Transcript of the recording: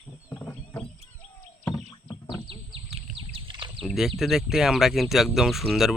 দেখতে দেখতে আমরা কিন্তু একদম সুন্দরবন।